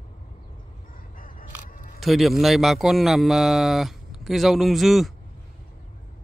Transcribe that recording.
Thời điểm này bà con làm cái rau đông dư.